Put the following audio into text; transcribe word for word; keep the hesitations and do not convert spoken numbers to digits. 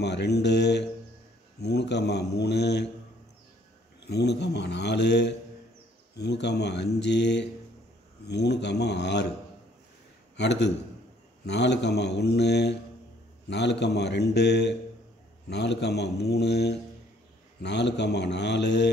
ரெண்டு, மூணு கமா மூணு, மூணு கமா நாலு, மூணு கமா அஞ்சு, மூணு கமா ஆறு. அடுத்தது நாலு கமா ஒன்று, நாலு கமா ரெண்டு, நாலு கமா மூணு, நாலு கமா நாலு.